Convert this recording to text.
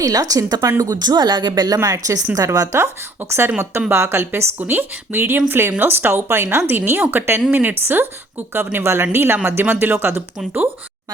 ఇలా చింతపండు గుజ్జు అలాగే బెల్లం యాడ్ చేసిన తర్వాత ఒకసారి మొత్తం బాగా కలిపేసుకుని మీడియం ఫ్లేమ్లో స్టవ్ పైన దీన్ని ఒక 10 మినిట్స్ కుక్ అవ్వనివ్వాలండి. ఇలా మధ్య మధ్యలో కదుపుకుంటూ.